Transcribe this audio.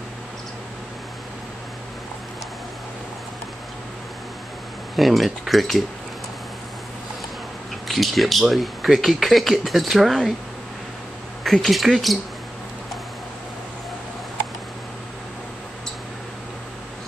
Hey, Mr. Cricket. Q-tip buddy. Cricket, cricket, that's right. Cricket, cricket.